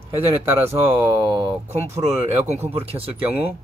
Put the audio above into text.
회전에 따라서 에어컨 콤프를 켰을 경우.